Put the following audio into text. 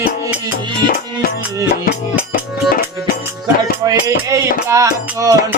এই।